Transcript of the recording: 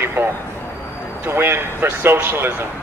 People, to win for socialism.